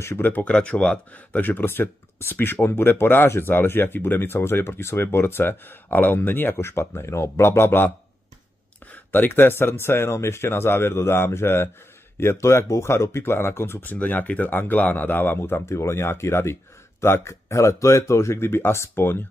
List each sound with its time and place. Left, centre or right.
0.2 s speech: left
0.5 s speech: centre; by 7.9 s left
8.9 s speech: left
13.8 s speech: left
15.6 s speech: left